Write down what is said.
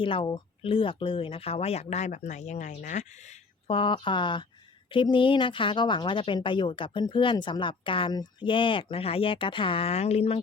เราเลือกเลยนะคะ ว่าอยากได้แบบไหนยังไงนะ พอ คลิปนี้นะคะก็หวังว่าจะเป็นประโยชน์กับเพื่อนๆสำหรับการแยกนะคะ แยกกระถางลิ้นมัง